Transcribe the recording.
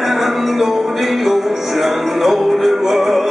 Over the ocean, over the world.